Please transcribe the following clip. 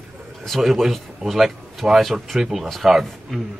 So it was like twice or triple as hard.